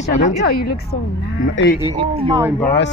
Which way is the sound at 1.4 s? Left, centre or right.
Left.